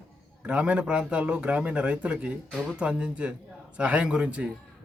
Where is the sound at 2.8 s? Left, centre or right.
Centre.